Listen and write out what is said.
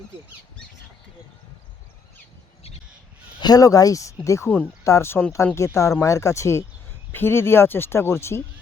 Hello guys, দেখুন তার সন্তানকে তার মায়ের কাছে ফিরিয়ে দেওয়ার চেষ্টা করছি।